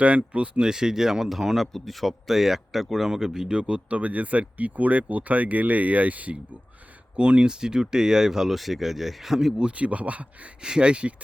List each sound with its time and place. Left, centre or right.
0.0 s a man's voice: right
0.6 s a man's voice: centre
9.6 s a man's voice: right
10.6 s a man's voice: centre